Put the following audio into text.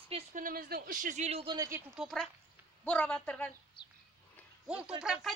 5 күніміздің 350 күні дейтін топырақ борап жатырған. Ол топырақ.